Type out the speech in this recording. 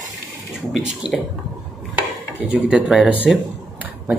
Cubit sikit eh. Okay, jom kita try rasa.